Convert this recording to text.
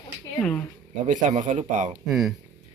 เราไปซ้ำมาเขาหรือเปล่า อืม